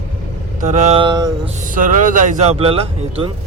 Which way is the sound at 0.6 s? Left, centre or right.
Centre.